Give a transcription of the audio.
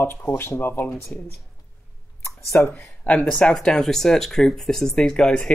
Portion of our volunteers. So the Southdowns Research Group, this is these guys here.